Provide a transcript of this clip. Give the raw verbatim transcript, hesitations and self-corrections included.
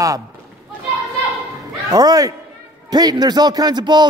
All right, Peyton, there's all kinds of balls.